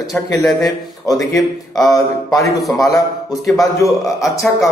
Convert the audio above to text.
अच्छा खेल रहे थे और देखिए पारी को संभाला। उसके बाद जो अच्छा काम।